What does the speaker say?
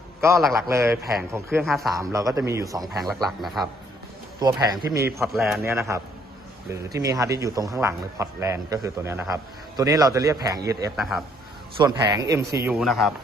ก็หลักๆเลยแผงของเครื่อง 53 เราก็จะมีอยู่ 2 แผงหลักๆนะครับ ตัวแผงที่มีพอร์ตแลนเนี่ยนะครับ หรือที่มีฮาร์ดดิสก์อยู่ตรงข้างหลังหรือพอร์ตแลนก็คือตัวเนี้ยนะครับ ตัวนี้เราจะเรียกแผง ESS นะครับ ส่วนแผง MCU นะครับ